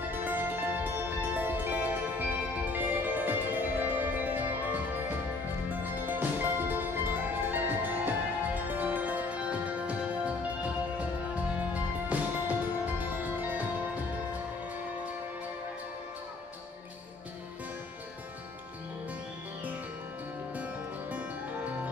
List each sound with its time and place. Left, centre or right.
0.1 s music: right
5.7 s music: right
20.5 s music: centre